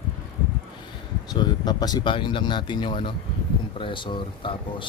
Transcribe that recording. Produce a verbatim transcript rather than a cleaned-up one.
So papasipain lang natin yung ano, compressor, tapos.